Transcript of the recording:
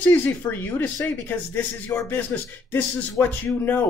It's easy for you to say because this is your business. This is what you know.